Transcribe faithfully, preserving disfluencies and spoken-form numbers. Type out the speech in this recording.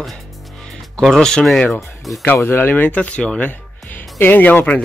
Con rosso nero il cavo dell'alimentazione e andiamo a prendere.